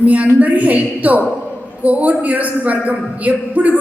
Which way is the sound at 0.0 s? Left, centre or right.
Right.